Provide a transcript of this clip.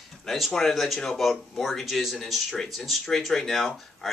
And I just wanted to let you know about mortgages and interest rates. Interest rates right now are